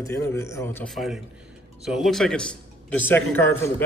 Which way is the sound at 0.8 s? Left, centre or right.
Centre.